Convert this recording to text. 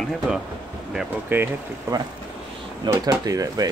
Hết rồi, đẹp ok hết các bác. Nội thất thì lại vệ.